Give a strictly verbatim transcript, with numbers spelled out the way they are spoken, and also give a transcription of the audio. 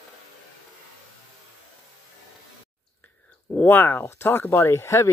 Wow, talk about a heavy